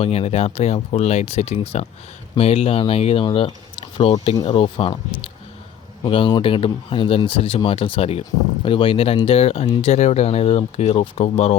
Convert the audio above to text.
ഭംഗിയാണ്. രാത്രി full light സെറ്റിങ്സാണ്. മേളിലാണെങ്കിൽ നമ്മുടെ ഫ്ലോട്ടിംഗ് റൂഫാണ്. നമുക്ക് അങ്ങോട്ടും ഇങ്ങോട്ടും അതനുസരിച്ച് മാറ്റാൻ സാധിക്കും. ഒരു വൈകുന്നേരം 5:30-യോടെയാണ് ഇത് നമുക്ക് ഈ roof top bar.